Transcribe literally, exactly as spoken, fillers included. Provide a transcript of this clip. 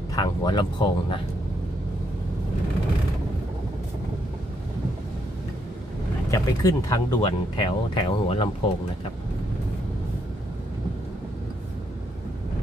ทางหัวลำโพงนะ จะไปขึ้นทางด่วนแถวแถวหัวลำโพงนะครับ